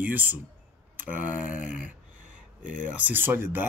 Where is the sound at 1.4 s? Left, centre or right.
Centre.